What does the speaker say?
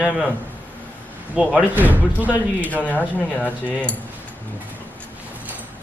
왜냐면 뭐 아래쪽에 물 쏟아지기 전에 하시는 게 낫지.